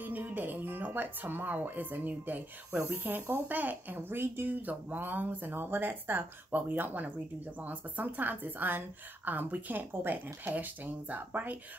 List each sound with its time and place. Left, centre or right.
0.0 s speech: right